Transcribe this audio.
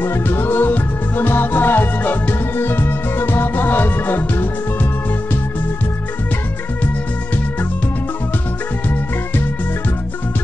ኣሎ ከማኻ ዝኸብር፣ ከማኻ ዝኸብር።